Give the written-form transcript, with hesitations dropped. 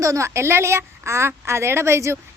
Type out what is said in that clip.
തോന്നുവാ. എല്ലാ അളിയാ? ആ അതേടാ ബൈജു.